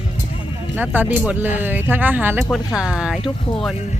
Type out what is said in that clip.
หน้าตาดีหมดเลย ทั้งอาหารและคนขายทุกคน